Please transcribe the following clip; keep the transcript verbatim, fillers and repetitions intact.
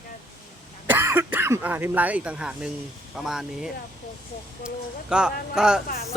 อ่าพิมพ์ลายก็อีกต่างหากหนึ่งประมาณนี้ หกหกกิโล ก็ก็